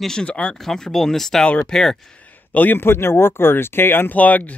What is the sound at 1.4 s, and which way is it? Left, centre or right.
Speech, left.